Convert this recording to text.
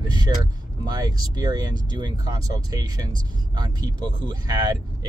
To share my experience doing consultations on people who had